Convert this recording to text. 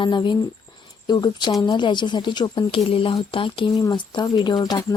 नवीन YouTube channel याच्यासाठीच open केलेला होता की मी मस्त व्हिडिओ टाकणार.